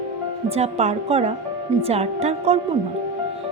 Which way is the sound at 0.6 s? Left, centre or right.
Centre.